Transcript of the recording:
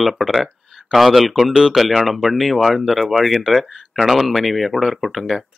சொல்லப்படுற காதல் கொண்டு கல்யாணம் பண்ணி வாழ்கின்ற கணவன் மனைவியை கூட இருக்கட்டுங்க.